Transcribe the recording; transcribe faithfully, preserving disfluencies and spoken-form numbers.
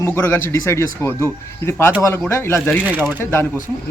ముగ్గురు కలిసి డిసైడ్ చేసుకోవద్దు. ఇది పాత వాళ్ళు కూడా ఇలా జరిగినాయి కాబట్టి దానికోసం.